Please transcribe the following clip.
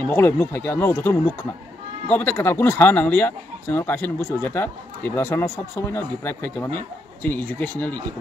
Mokol bai nuk phaikha, norok jotono nuk khna. Hwnkhe obo tei kwtal kunu sana nangliya, chwng oro kaisa ni busu jeta Tiprasa no sob somoi no deprive khai tongnani chini educationally.